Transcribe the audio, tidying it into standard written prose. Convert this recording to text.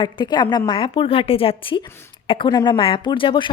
ঘাট থেকে আমরা মায়াপুর ঘাটে যাচ্ছি। এখন আমরা মায়াপুর যাব।